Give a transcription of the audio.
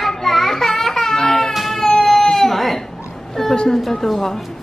Smile. Smile. Tapos ng tattoo ko.